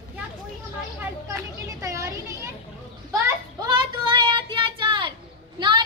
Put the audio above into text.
क्या कोई हमारी हेल्प करने के लिए तैयार ही नहीं है? बस बहुत हुआ है अत्याचार।